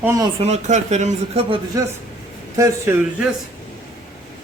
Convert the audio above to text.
Ondan sonra karterimizi kapatacağız. Ters çevireceğiz.